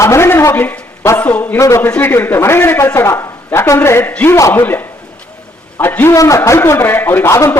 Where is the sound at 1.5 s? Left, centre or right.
Left.